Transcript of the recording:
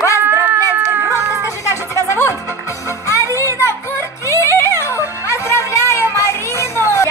Поздравляю! Теперь громко скажи, как же тебя зовут? Арина Куркил! Поздравляем Арину!